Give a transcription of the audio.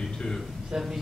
72.